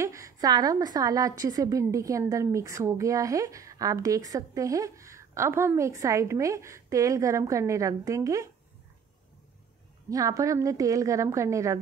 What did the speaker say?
सारा मसाला अच्छे से भिंडी के अंदर मिक्स हो गया है, आप देख सकते हैं। अब हम एक साइड में तेल गरम करने रख देंगे। यहाँ पर हमने तेल गरम करने रख